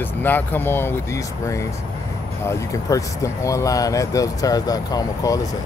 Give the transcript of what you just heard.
Does not come on with these springs. You can purchase them online at dubsters.com or call us at